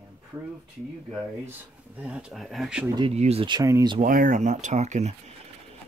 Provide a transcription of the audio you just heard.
And prove to you guys that I actually did use the Chinese wire. I'm not talking